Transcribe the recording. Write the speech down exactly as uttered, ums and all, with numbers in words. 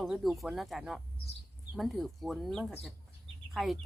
ฤดูฝนเนาะจ้ะเนาะ มันถือฝนมันก็จะไข่